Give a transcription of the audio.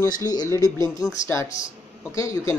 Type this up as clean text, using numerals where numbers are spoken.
Continuously LED blinking starts. Okay, you can